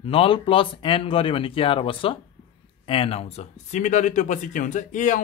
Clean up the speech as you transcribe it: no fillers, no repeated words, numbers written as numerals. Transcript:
Null plus an गऱ्यो भने के आएर बस्छ? एन आउँछ। सिमिलरली त्यो पछि के हुन्छ? ए।